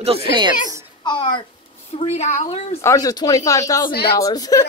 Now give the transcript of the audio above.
Those pants are $3. Ours is $25,000.